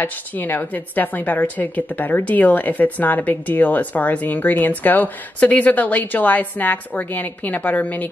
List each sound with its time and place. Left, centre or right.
0.0 s a woman's voice: left